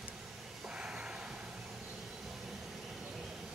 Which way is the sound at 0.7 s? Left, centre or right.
Centre.